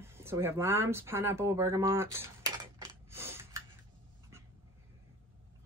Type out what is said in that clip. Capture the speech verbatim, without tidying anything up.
So we have limes, pineapple, bergamot.